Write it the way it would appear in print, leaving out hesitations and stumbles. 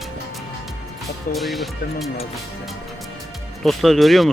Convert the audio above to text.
Hatta orayı göstermem lazım size. Dostlar, görüyor musunuz?